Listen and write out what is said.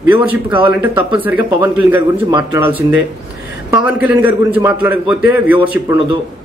Viewership కావాలంటే తప్పనిసరిగా పవన్ కళ్యాణ్ గారి గురించి మాట్లాడాల్సిందే. పవన్ కళ్యాణ్ గారి గురించి మాట్లాడకపోతే వ్యూవర్షిప్ ఉండదు.